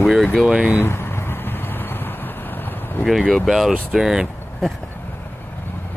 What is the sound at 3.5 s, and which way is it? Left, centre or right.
Speech, centre.